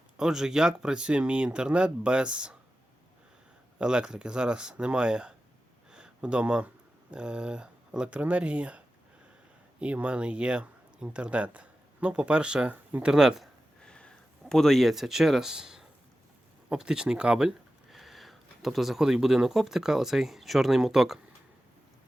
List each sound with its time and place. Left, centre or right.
0.2 s speech: centre
3.8 s speech: centre
5.9 s a sound: centre
7.1 s speech: centre
9.8 s speech: centre
13.1 s speech: centre
13.8 s a sound: centre
14.5 s speech: centre